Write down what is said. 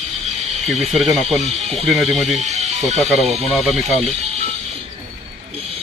की विसर्जन आपण कुकडी नदीमध्ये स्वतः करावं, म्हणून आज आम्ही इथं आलो.